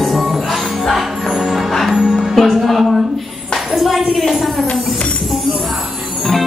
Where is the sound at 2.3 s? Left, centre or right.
Centre.